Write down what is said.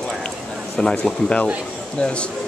It's a nice looking belt. Yes.